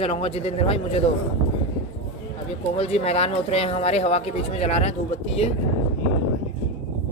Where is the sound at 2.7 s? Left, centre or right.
Left.